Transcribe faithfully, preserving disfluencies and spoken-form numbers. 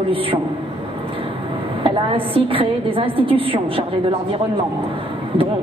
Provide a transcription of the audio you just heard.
Solutions. Elle a ainsi créé des institutions chargées de l'environnement, dont